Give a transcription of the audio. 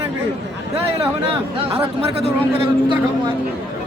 হবে না। আর তোমার কাছে রং করে জুতা খাবো।